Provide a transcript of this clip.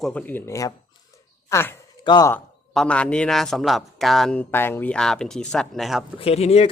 กวนคนอื่นนะครับ อ่ะ ก็ประมาณนี้นะสำหรับการแปลง VR เป็น TZ นะครับ โอเคทีนี้